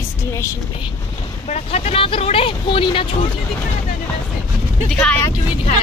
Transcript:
Destination पे। बड़ा खतरनाक रोड है, फोन ही ना छूट। दिखाया क्यों नहीं दिखाया?